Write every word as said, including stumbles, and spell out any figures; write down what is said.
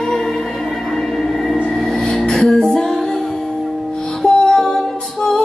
'Cause I want to.